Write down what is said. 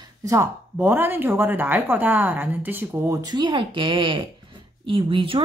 그래서 뭐라는 결과를 낳을 거다라는 뜻이고 주의할 게 이.